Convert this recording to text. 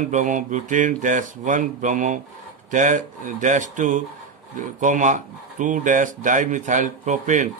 Bromo butane dash 1 bromo dash 2 comma 2 dash dimethyl propane.